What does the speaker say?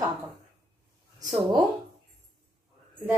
பார்க்கணும். So the